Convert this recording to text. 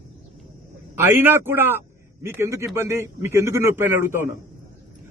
అయినా కూడా మీకెందుకు ఇబ్బంది, మీకెందుకు నొప్పి అని అడుగుతా ఉన్నాను.